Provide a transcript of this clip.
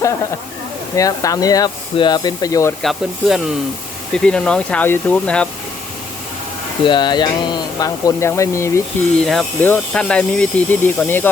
เนี่ยครับตามนี้นะครับเผื่อเป็นประโยชน์กับเพื่อนๆ พี่ๆน้องๆชาว YouTube นะครับ เผื่อยังบางคนยังไม่มีวิธีนะครับ หรือท่านใดมีวิธีที่ดีกว่านี้ก็